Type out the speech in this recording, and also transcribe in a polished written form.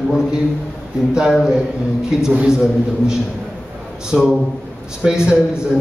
We want to give the entire kids of Israel with their mission. So SpaceIL is an